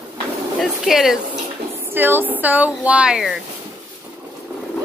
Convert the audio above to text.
This kid is still so wired.